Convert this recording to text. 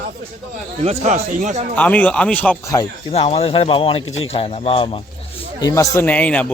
এই মাছ খাস? এই মাছ? আমি সব খাই, কিন্তু আমাদের ঘরে বাবা অনেক কিছুই খায় না। বাবা মা এই মাছ তো নেয় না।